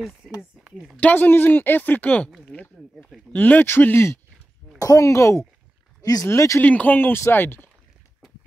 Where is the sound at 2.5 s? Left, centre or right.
Centre.